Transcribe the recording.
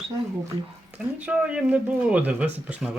Загублю. Та нічого їм не буде, висипеш на.